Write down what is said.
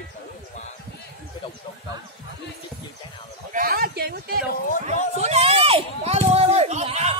Đó, chuyền quá kia. Xuống đi.